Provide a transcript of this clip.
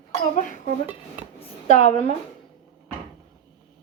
Хопа, хопа. Ставимо.